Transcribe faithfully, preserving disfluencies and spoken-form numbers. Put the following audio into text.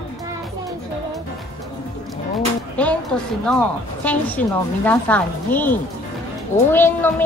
選手です。ベントスの選手の皆さんに応援のメ